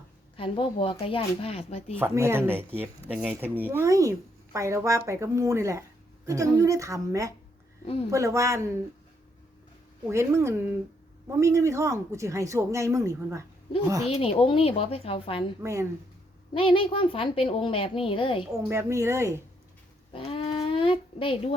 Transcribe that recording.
คันบ่บอกก็ย่านพลาดว่าติ ฝันว่าจังไดเจี๊ยบยังไงถ้ามี ว้ายไปแล้วว่าไปกับหมู่นี่แหละ ก็จังอยู่ในถ้ำแหม อืม เพิ่นละว่าอั่นกูเห็นมึงอั่นบ่มีเงินมีทองกูสิให้โชคใหญ่มึงนี่เพิ่นว่า ฤาษีนี่องค์นี้บ่ไปเข้าฝัน แม่น ในความฝันเป็นองค์แบบนี้เลย องค์แบบนี้เลย ป๊าดได้ด้วย